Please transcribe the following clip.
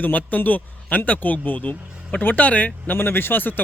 ಇದು ಮತ್ತೊಂದು ಹಂತಕ್ಕೆ ಹೋಗ್ಬೋದು. ಬಟ್ ಒಟ್ಟಾರೆ ನಮ್ಮನ್ನು ವಿಶ್ವಾಸಕ್ಕೆ.